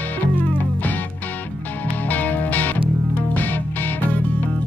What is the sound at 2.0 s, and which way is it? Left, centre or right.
Music, left.